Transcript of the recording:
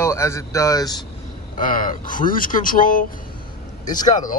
As it does cruise control. It's got it all.